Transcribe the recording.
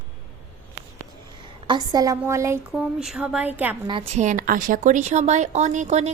আসসালামু আলাইকুম, সবাই কেমন আছেন? আশা করি সবাই অনেক অনেক।